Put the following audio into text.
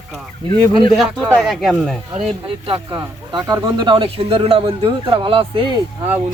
রে বন্ধু, এত টাকা কেমনে? আরে আরে টাকা, টাকার গন্ধটা অনেক সুন্দর না বন্ধু? তোরা ভালো আছিস? হ্যাঁ।